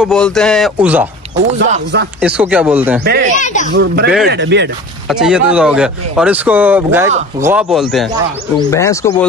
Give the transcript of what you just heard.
बोलते हैं उजा। इसको क्या बोलते हैं? बेड। अच्छा ये तो उजा हो गया। और इसको गाय गवा बोलते हैं। भैंस को बोलते।